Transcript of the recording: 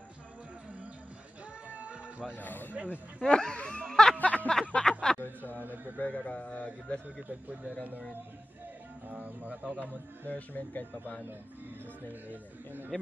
Wala. Lord, sa nag-prepare ka, gi-bless mo gid food niya ka, Lord. Makatao ka mo nourishment kahit papaano. In Jesus' name, amen.